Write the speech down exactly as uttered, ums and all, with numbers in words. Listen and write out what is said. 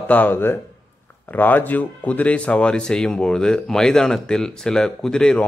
பத்தாவது, ராஜீவ் குதிரை சவாரி செய்யும்பொழுது மைதானத்தில் சில குதிரை.